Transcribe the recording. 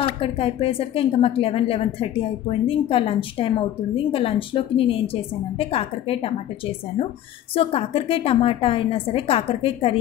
అక్కడికి అయిపోయేసరికి ఇంకా మాకు 11, 11:30 అయిపోయింది. ఇంకా లంచ్ టైం అవుతుంది. ఇంకా లంచ్లోకి నేను ఏం చేశానంటే కాకరకాయ టమాటా చేశాను. సో కాకరకాయ టమాటా అయినా సరే కాకరకాయ కర్రీ.